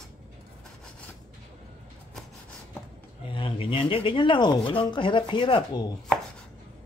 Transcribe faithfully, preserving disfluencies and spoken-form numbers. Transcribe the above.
Ayan, ganyan, ganyan, ganyan lang oh. Walang kahirap-hirap oh.